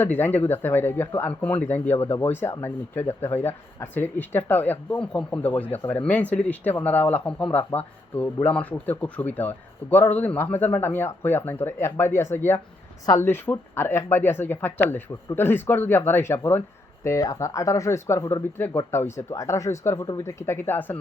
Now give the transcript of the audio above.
Design যেগুলো দেখতে পাইরা, এগুলো একটু আনকমন ডিজাইন দিয়া দেওয়া হয়েছে, আপনারা নিশ্চয়ই দেখতে পাইরা। আর সিঁড়ির স্টেপটাও একদম কম কম দেওয়া হয়েছে, দেখতে পাইরা। মেইন সিঁড়ির স্টেপ আপনারা ওলা কম কম রাখবা, তো বুড়া মানুষ উঠতে খুব সুবিধা হয়। তো ঘরের যদি মাপ মেজারমেন্ট আমি কই আপনার তোরে, এক বাই দিয়ে আছে গিয়া 40 ফুট আর এক বাই দিয়ে আছে গিয়া 45 foot. Total square যদি আপনারা হিসাব করেন, তে আপনার 1800 স্কোয়ার ফুটের ভিতরে গড়টা হয়েছে। তো 1800 স্কোয়ার ফুটের ভিতরে কিতা কিতা আছে।